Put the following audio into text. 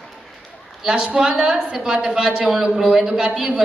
La școală se poate face un lucru educativ.